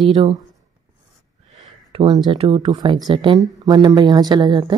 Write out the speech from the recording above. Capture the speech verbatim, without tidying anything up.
Zero, two one ज़ा to, to five ज़ा ten, one number यहाँ चला जाता है।